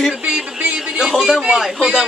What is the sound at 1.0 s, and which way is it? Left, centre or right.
Speech, centre.